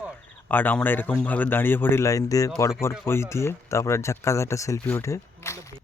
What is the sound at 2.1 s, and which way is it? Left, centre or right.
Speech, left.